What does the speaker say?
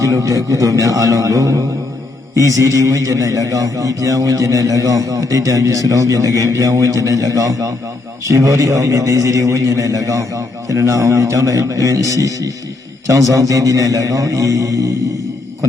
ပြုလုပ်တဲ့ကုသိုလ်များအားလုံးကို ဤစေတီဝန်းကျင်၌၎င်း၊ ဤဘုရားဝန်းကျင်၌၎င်း၊ အတိတ်တံပြဆုတောင်းပြတကယ်ဘုရားဝန်းကျင်၌၎င်း၊ ရွှေဘောဓိအောင်မြေသိစေတီဝန်းကျင်၌၎င်း၊ ယတနာအောင်မြေကျောင်းတိုက်တွင်ရှိကျောင်းဆောင်တည်တည်၌၎င်း၊ ဤ